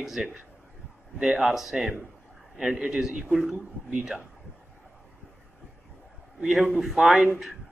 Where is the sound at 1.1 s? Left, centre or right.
Centre.